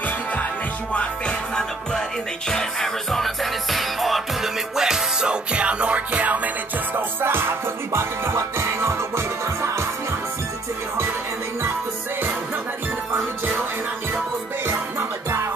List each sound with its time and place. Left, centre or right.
0.0 s music: left
0.9 s music: centre; by 9.8 s right
14.6 s music: right